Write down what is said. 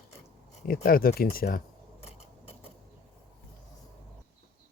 І так до кінця.